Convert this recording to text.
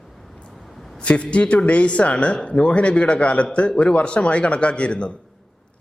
52 days ആണ് നൂഹ് നബിയുടെ കാലത്ത് ഒരു വർഷമായി കണക്കാക്കിയിരുന്നത്.